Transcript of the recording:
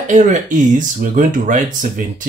Area is, we're going to write 17.